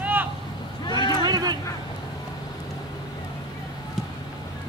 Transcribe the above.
Gotta get rid of it.